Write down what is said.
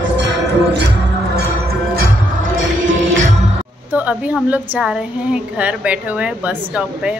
तो अभी हम लोग जा रहे हैं घर, बैठे हुए हैं बस स्टॉप पे।